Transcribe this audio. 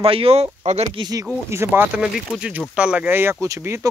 भाइयों अगर किसी को इस बात में भी कुछ झूठा लगे या कुछ भी, तो।